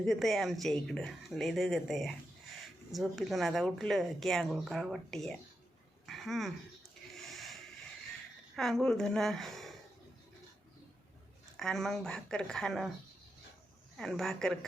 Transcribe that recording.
धगत आहे आमच्या इकडं, लय धगत आहे. झोपेतून आता उठलं की आंघोळ करावं वाटते या. आंघोळ धुणं आणि मग भाकर खाणं आणि भाकर.